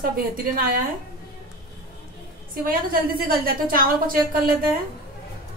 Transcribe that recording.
का बेहतरीन आया है। सिवैयाँ तो जल्दी से गल जाते हैं। चावल को चेक कर लेते हैं।